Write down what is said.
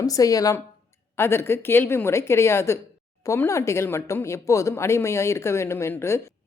செய்யலாம். அதற்கு கேள்வி முறை கிடையாது. பொம்நாட்டிகள் மட்டும் எப்போதும் அடிமையாய் இருக்க வேண்டும் என்று.